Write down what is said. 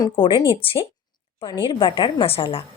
করে নিচ্ছি পনির বাটার মশালা।